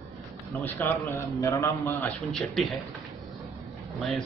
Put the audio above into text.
नमस्कार, मेरा नाम अश्विन शेट्टी है। मैं।